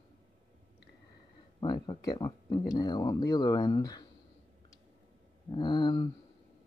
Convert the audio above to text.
Right, if I get my fingernail on the other end.